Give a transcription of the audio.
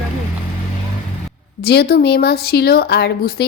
যেহেতু মে মাস ছিল আর বুঝতেই